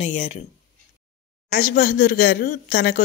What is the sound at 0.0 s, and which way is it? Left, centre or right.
Speech, left.